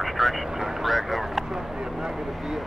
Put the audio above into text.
Registrations, is that correct? Over. Trust me, I'm not going to be.